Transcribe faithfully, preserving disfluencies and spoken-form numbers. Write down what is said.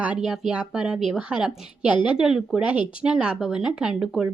ಕಾರ್ಯ, ವ್ಯಾಪಾರ, ವ್ಯವಹಾರ ಎಲ್ಲದರಲ್ಲೂ ಕೂಡ ಹೆಚ್ಚಿನ ಲಾಭವನ್ನು ಕಂಡುಕೊಳ್ಬೋದು.